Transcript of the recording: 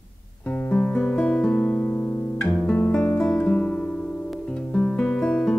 (no speech)